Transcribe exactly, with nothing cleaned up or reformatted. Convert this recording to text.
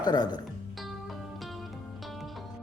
ರಾದರು.